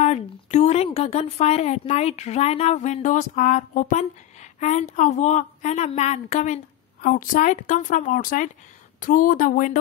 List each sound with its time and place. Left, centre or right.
0.0 s a woman's voice: left